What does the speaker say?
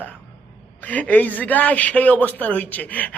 এই জায়গায় সেই অবস্থা রয়েছে।